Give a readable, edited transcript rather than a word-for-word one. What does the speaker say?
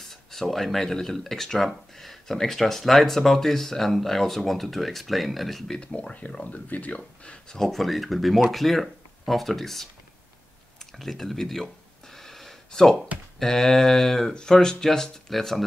So I made a little extra, some extra slides about this, and I also wanted to explain a little bit more here on the video. So hopefully it will be more clear after this little video. So first, just let's